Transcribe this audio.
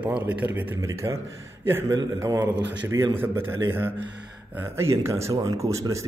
إطار لتربية الملكات يحمل العوارض الخشبية المثبت عليها أيا كان، سواء كوس بلاستيكي.